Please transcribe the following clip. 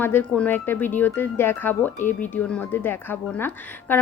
আমাদের কোনো একটা ভিডিওতে দেখাবো, এই ভিডিওর মধ্যে দেখাবো না, কারণ।